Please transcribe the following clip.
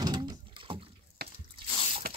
Friends.